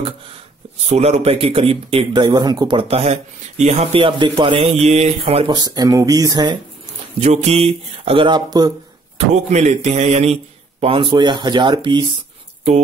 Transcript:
16 रुपए के करीब एक ड्राइवर हमको पड़ता है। यहाँ पे आप देख पा रहे हैं ये हमारे पास MOBs हैं, जो कि अगर आप थोक में लेते हैं यानी 500 या 1000 पीस तो